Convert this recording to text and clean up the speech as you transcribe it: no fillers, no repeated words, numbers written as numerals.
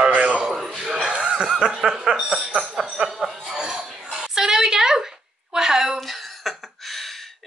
Available. So there we go. We're home.